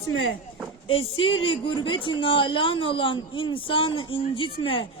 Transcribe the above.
Esiri gurbeti nalan olan insanı incitme.